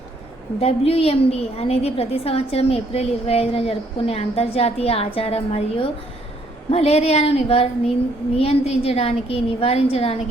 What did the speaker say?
WMD అనేది ప్రతి సంవత్సరం ఏప్రిల్ 25న జరుపుకునే అంతర్జాతీయ ఆచారం మరియు మలేరియాను నియంత్రించడానికి, నివారించడానికి.